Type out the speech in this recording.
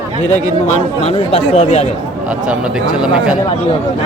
ধীরে কিনবো, মানুষ বাঁচতে হবে আগে। আচ্ছা, আমরা দেখছিলাম এখানে।